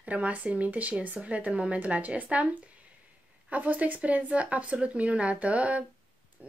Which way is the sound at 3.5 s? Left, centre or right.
Right.